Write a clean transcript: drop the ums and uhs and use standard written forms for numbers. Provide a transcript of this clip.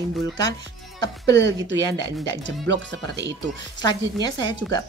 Menimbulkan tebel gitu ya, ndak jeblok seperti itu. Selanjutnya saya juga